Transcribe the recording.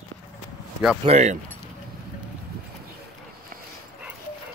Y'all playing.